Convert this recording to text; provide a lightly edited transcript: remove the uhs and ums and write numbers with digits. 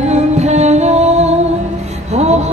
头。